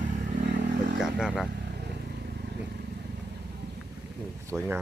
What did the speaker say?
บรรยากาศน่ารัก สวยงาม